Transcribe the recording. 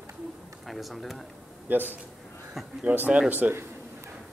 I guess I'm doing it. Yes. You want to stand or sit?